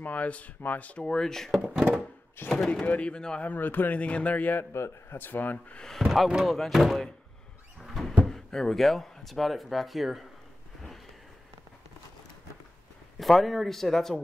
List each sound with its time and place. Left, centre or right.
0.0 s speech: left
1.0 s speech: centre
2.4 s speech: left
2.7 s speech: left
3.4 s speech: left
4.0 s speech: left
5.8 s speech: centre
6.0 s a man's voice: centre
7.8 s cupboard open or close: centre
8.2 s speech: centre
13.2 s a man's voice: centre